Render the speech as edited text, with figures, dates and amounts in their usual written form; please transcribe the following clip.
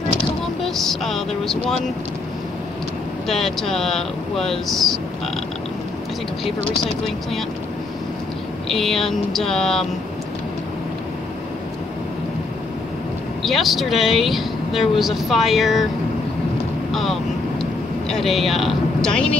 In Columbus. There was one that was, I think, a paper recycling plant. And yesterday there was a fire at a dining